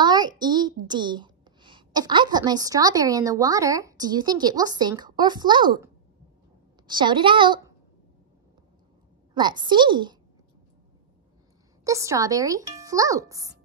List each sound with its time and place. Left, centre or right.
0.0 s a woman's voice: centre
6.9 s speech: centre
9.3 s speech: centre
11.8 s speech: centre